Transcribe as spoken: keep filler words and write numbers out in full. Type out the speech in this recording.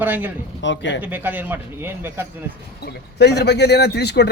ಬರಂಗಿಲ್ರಿ. Okay. ಎಷ್ಟು ಬೇಕಾದ್ರೆ ಏನ್ ಮಾಡ್ರಿ, ಏನ್ ಬೇಕಾದ್ ತಿನ್ನಿಸ್ರಿ. ಸರ್, ಇದ್ರ ಬಗ್ಗೆ ಏನಾದ್ರು ತಿಳಿಸ್ಕೊಟ್ರೆ.